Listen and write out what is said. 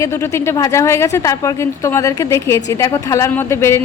দুটো তিনটে ভাজা হয়ে গেছে, তারপর কিন্তু তোমাদেরকে দেখিয়েছি। দেখো থালার মধ্যে বেড়ে।